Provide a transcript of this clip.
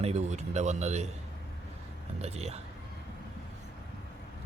ഇത് ഊരണ്ട വന്നത്. എന്താ ചെയ്യുക?